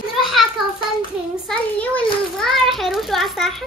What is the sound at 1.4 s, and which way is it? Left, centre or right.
A child's voice, centre.